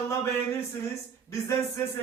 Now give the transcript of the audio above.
İnşallah beğenirsiniz. Bizden size.